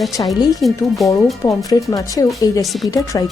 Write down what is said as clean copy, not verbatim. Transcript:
চাইলেই কিন্তু বড় পমফ্রেট মাছেও এই রেসিপিটা ট্রাই।